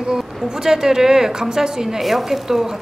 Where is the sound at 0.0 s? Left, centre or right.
Centre.